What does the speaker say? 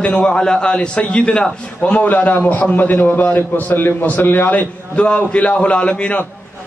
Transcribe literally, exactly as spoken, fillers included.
وعلى آل سيدنا ومولانا محمد وبارك وسلم وصل عليه۔ دعاء إله العالمین۔